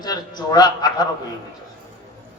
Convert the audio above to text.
চওড়া 18 কিলোমিটার।